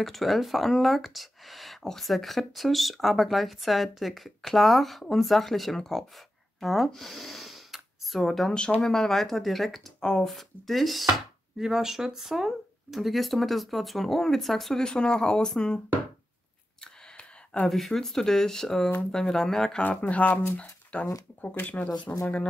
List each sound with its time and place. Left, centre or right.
0.0 s speech: centre
8.5 s speech: centre
10.3 s speech: centre
16.8 s a sound: left
17.6 s speech: centre
19.8 s speech: left
22.1 s speech: left